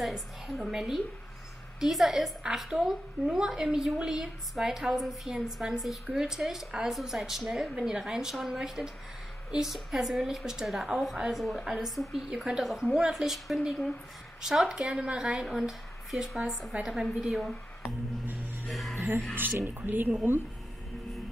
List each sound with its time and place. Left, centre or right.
0.0 s a woman's voice: centre
14.4 s a woman's voice: centre
18.2 s a sound: right
18.7 s music: centre
19.3 s speech: right